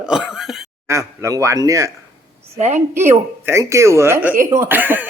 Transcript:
อ้าวรางวัลเนี่ย Thank you. Thank you เหรอ Thank you.